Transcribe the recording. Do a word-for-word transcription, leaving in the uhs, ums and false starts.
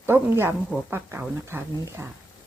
ต้มยำหัวปลาเก๋านะคะนี่ค่ะ